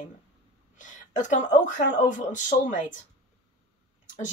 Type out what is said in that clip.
Het kan ook gaan over een soulmate. Een